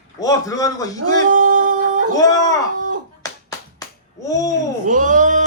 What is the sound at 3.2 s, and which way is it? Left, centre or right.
Music, centre.